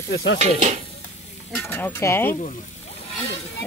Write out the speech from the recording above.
The sausage. Okay.